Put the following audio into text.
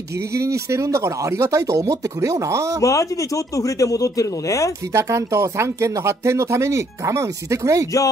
ギリギリにしてるんだからありがたいと思ってくれよな。マジでちょっと触れて戻ってるのね。北関東3県の発展のために我慢してくれ。じゃ